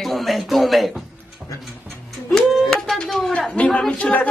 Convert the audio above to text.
Tume, tume. Está dura. Mi mami chula.